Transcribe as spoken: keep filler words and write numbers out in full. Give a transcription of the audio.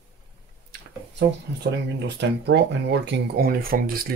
So installing Windows ten Pro and working only from this.